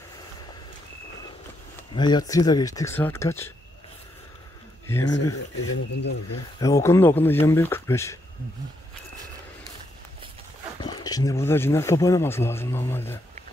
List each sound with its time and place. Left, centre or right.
1.8 s speech: centre
5.0 s speech: left
6.6 s speech: centre
10.8 s speech: centre